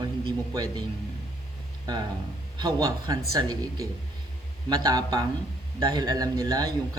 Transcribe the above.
Hindi mo pwedeng hawakan sa liig eh. Matapang dahil alam nila yung